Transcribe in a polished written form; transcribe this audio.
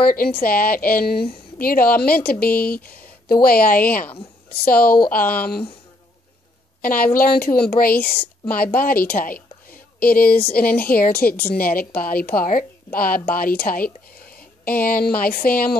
And fat, and, you know, I'm meant to be the way I am. So, and I've learned to embrace my body type. It is an inherited genetic body type, and my family.